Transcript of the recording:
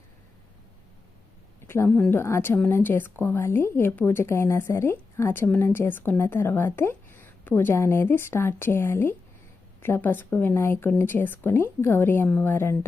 ఇట్లా ముందు ఆచమనం చేసుకోవాలి. ఏ పూజకైనా సరే ఆచమనం చేసుకున్న తర్వాతే పూజ అనేది స్టార్ట్ చేయాలి. ఇట్లా పసుపు వినాయకుడిని చేసుకుని గౌరీ అమ్మవారు అంట.